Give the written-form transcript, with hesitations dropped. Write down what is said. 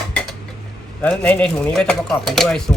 แล้วในถุงนี้ก็จะประกอบไปด้วย